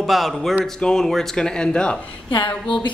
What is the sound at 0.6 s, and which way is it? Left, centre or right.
Speech, centre.